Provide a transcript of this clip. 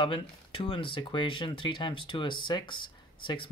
Sub in 2 in this equation, 3 times 2 is 6, 6